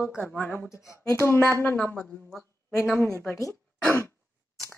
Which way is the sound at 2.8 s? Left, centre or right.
Left.